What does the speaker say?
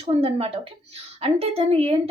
ఉందన్నమాట. ఓకే, అంటే తను ఏంటంటే.